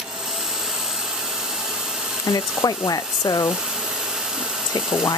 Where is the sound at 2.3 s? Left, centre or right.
Left.